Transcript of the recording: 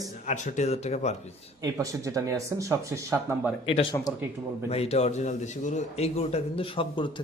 68,000 টাকা per piece. এই পাশে যেটা নিয়ে আসছেন সবশেষ 7 নাম্বার, এটা সম্পর্কে একটু বলবেন। ভাই, এটা অরিজিনাল দেশি গরু। এই গরুটা কিন্তু সব গরুর থেকে।